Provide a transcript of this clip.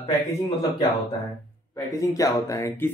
Packaging मतलब क्या होता है? पैकेजिंग क्या होता है?